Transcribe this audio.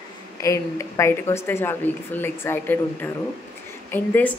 And బయటకు వస్తే చాలు వీళ్ళు ఫుల్ ఎక్సైటెడ్ ఉంటారు. And they.